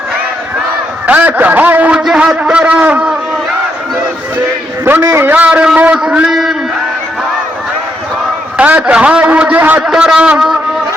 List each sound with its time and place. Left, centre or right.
1.0 s a man's voice: right
5.2 s a man's voice: right
6.3 s a sound: centre
8.5 s a man's voice: centre
9.8 s a man's voice: centre